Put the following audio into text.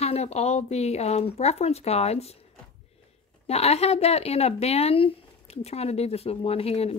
Kind of all the reference guides. Now I have that in a bin. I'm trying to do this with one hand. It